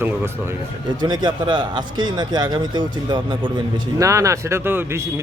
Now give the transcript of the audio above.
আতঙ্কগ্রস্ত হয়ে গেছে। এর জন্য কি আপনারা আজকেই নাকি আগামীতেও চিন্তা ভাবনা করবেন বেশি? না না, সেটা তো।